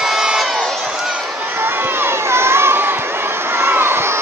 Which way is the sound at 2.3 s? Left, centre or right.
Right.